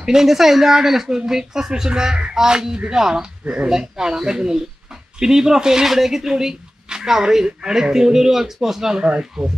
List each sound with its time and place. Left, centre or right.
0.0 s speech: centre